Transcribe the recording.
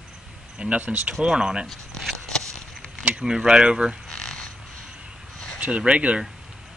and nothing's torn on it, you can move right over to the regular.